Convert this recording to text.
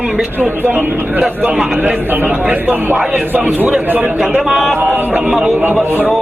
ವಿಷ್ಣುತ್ವಂ ರುದ್ರತ್ವಂ ಅಗ್ನಿತ್ವಂ ವಾಯುತ್ವಂ ಸೂರ್ಯತ್ವಂ ಚಂದ್ರಮಾತ್ವಂ ಬ್ರಹ್ಮ ಭೂರ್ಭುವಸ್ವರೋ.